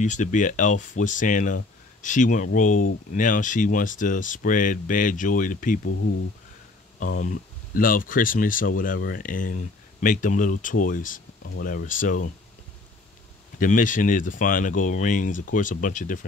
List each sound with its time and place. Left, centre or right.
0.0 s speech: left
5.9 s speech: left
7.0 s speech: left
13.6 s speech: left